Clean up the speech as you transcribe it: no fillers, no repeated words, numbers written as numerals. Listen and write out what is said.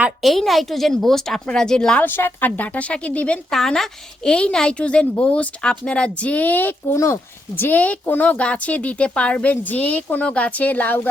আর এই nitrogen boost আপনারা যে লাল শাক আর ডাঁটা শাকে দিবেন তা না, এই নাইট্রোজেন বুস্ট আপনারা যে কোনো গাছে দিতে পারবেন, যে কোনো গাছে, লাউ।